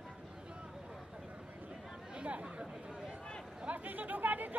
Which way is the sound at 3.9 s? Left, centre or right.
Right.